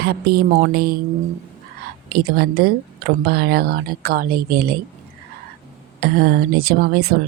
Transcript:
Happy morning. இது வந்து ரொம்ப அழகான காலை வேளை. நிஜமாகவே சொல்கிறேன்.